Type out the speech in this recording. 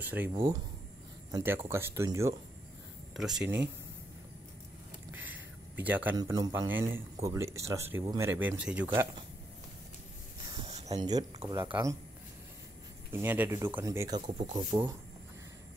1000, nanti aku kasih tunjuk. Terus ini pijakan penumpangnya ini gue beli 100.000, merek BMC juga. Lanjut ke belakang, ini ada dudukan BK kupu-kupu.